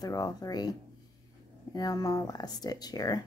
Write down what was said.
Through all three. And on my last stitch here.